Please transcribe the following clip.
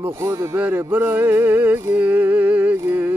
Mi xo de berê birayê.